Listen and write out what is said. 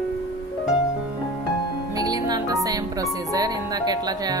మిగిలిందంతా same procedure, ఇందాక ఎట్లా చేయాలో.